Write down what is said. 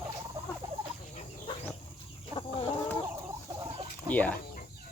ครับ เยี่ย